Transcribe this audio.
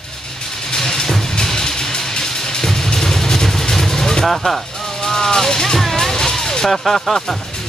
Oh, wow.